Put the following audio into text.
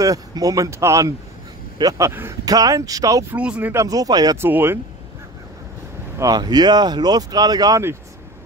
Momentan ja, kein Staubflusen hinterm Sofa herzuholen. Ah, hier läuft gerade gar nichts.